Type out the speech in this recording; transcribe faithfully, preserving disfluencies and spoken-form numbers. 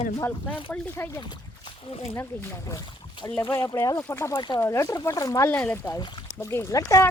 માલ કઈ પલટી ખાઈ જાય ને એનું કંઈ નક્કી જ ના કહેવાય. એટલે ભાઈ, આપણે હાલો ફટાફટ લટર પટર માલને લેતા આવી. બાકી લટા.